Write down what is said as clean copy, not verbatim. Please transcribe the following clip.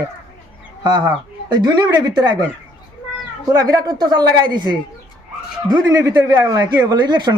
হ্যাঁ হ্যাঁ, এই 2 মিনিটের ভিতরে আইবেন। পুরা বিরাট অত্যাচার লাগাই দিছে, 2 দিনের ভিতরে বিয়া না কি বলে ইলেকশন।